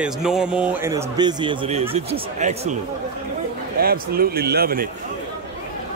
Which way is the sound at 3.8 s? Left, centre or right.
Right.